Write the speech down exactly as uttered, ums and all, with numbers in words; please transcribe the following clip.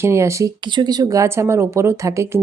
নিয়ে আসি। কিছু কিছু গাছ আমার ওপরেও থাকে। কিন্তু।